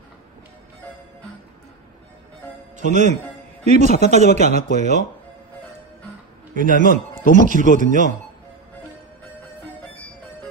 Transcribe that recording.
저는 1부 4탄까지밖에 안 할 거예요. 왜냐하면 너무 길거든요.